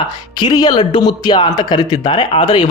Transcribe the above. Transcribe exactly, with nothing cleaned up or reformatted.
ಕಿರಿಯ ಲಡ್ಡು ಮುತ್ಯ ಅಂತ ಕರಿತಿದ್ದಾರೆ. ಆದರೆ.